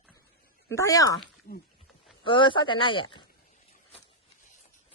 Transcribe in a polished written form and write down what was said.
Ntag yog? Xob cov na yom.